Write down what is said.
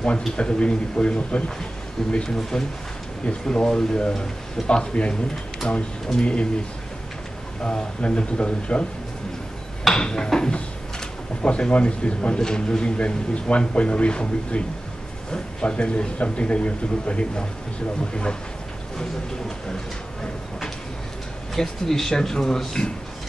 Once he started winning the Korean Open, the Malaysian Open, he has put all the past behind him. Now his only aim is London 2012. And of course, everyone is disappointed in losing when he's 1 point away from victory. But then there's something that you have to look ahead now instead of looking back. Yesterday's schedule was